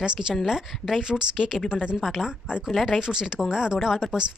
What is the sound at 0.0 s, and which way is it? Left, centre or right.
Speech, centre.